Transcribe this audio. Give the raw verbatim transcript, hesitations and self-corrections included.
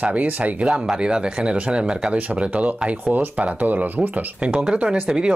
Sabéis, hay gran variedad de géneros en el mercado y sobre todo hay juegos para todos los gustos. En concreto, en este vídeo.